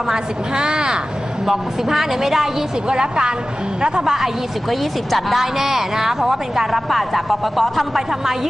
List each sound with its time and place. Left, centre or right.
0.1 s a woman's voice: right
1.4 s a woman's voice: centre
2.9 s a woman's voice: right
4.0 s a woman's voice: centre
4.6 s speech: centre
5.4 s a woman's voice: centre
6.7 s speech: centre